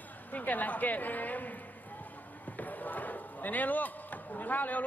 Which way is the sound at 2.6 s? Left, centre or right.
Left.